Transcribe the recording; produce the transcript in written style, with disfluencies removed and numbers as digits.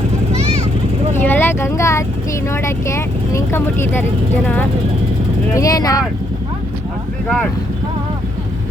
ಇವೆಲ್ಲ ಗಂಗಾ ಆರತಿ ನೋಡಕ್ಕೆ ನಿಂತ್ಕೊಂಡ್ಬಿಟ್ಟಿದ್ದಾರೆ ಜನ. ಇನ್ನೇನ.